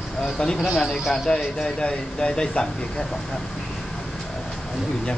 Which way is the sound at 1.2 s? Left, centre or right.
Centre.